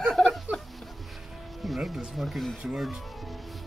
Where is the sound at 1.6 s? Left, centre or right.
Centre.